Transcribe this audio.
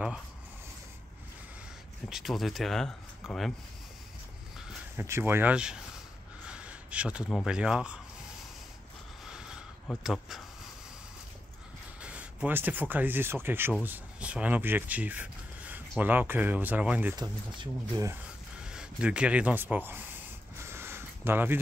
Là, un petit tour de terrain quand même. Un petit voyage. Château de Montbéliard. Au top. Vous restez focalisé sur quelque chose, sur un objectif. Voilà, que vous allez avoir une détermination de guerrier dans le sport. Dans la vie.